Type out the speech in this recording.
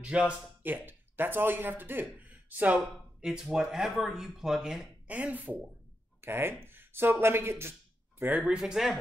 Just it. That's all you have to do. So it's whatever you plug in n for, okay? So let me get just a very brief example.